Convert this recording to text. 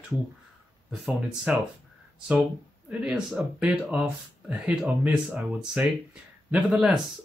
to the phone itself. So it is a bit of a hit or miss, I would say. Nevertheless,